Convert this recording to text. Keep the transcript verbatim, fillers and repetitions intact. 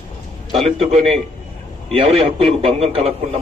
తలెత్తుకొని ఎవరి హక్కులకు భంగం కలగకుండా.